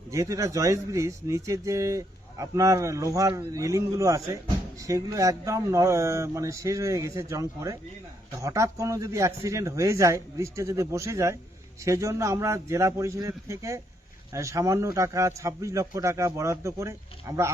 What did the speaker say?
যেহেতু এটা Joyce bridge, নিচের যে আপনার লোহার রেলিংগুলো আছে সেগুলো একদম মানে শেষ হয়ে গেছে জং পড়ে। তো হঠাৎ কোনো যদি অ্যাক্সিডেন্ট হয়ে যায়, ব্রিজটা যদি বসে যায়, সেজন্য আমরা জেলা পরিষদের থেকে সামান্য টাকা 26 লক্ষ টাকা বরাদ্দ করে আমরা।